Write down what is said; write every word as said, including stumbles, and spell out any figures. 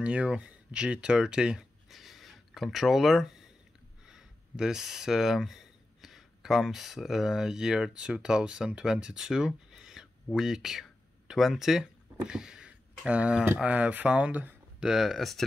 New G thirty controller. This um, comes uh, year two thousand twenty-two, week twenty. Uh, I have found the S T.